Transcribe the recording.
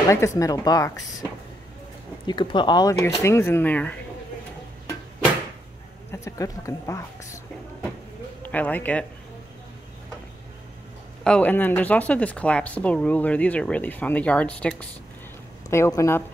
I like this metal box. You could put all of your things in there. That's a good looking box. I like it. Oh, and then there's also this collapsible ruler. These are really fun. The yardsticks, they open up.